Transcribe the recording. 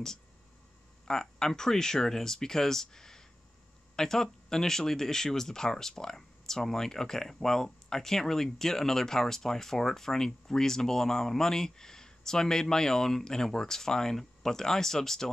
I'm pretty sure it is, because I thought initially the issue was the power supply. So I'm like, okay, well, I can't really get another power supply for it for any reasonable amount of money. So I made my own and it works fine, but the iSub still